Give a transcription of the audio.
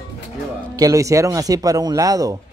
Que lo hicieron así para un lado.